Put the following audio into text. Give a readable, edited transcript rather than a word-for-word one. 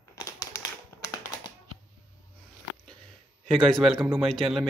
Hey guys, welcome to my channel.